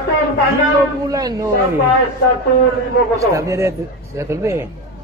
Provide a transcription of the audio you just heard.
5 bulan oi. Sampai 150. Staffnya dia 100 lebih.